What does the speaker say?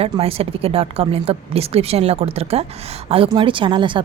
mycertificate.com link டிஸ்கிரிப்ஷனில் கொடுத்துருக்கேன். அதுக்கு முன்னாடி சேனலை.